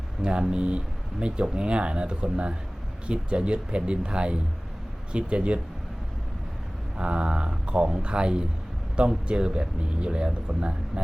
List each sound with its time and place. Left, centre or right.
0.2 s speech: centre
6.9 s speech: centre